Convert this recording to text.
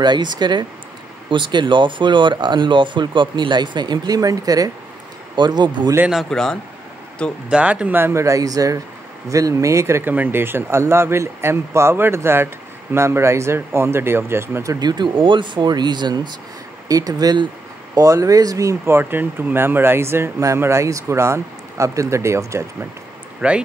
Memorise करे, उसके lawful और unlawful को अपनी life में implement करे और वो भूले ना कुरान, तो that memorizer will make recommendation. Allah will empower that memorizer on the day of judgment. So due to all four reasons, it will always be important to memorize Quran up till the day of judgment, right?